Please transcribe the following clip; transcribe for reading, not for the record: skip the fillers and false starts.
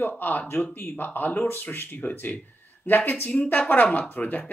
জ্যোতি বা আলোর সৃষ্টি হয়েছে, যাকে চিন্তা করা মাত্র, যাকে